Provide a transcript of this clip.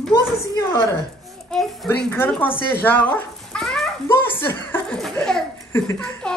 Nossa Senhora! Brincando com você já, ó. Nossa!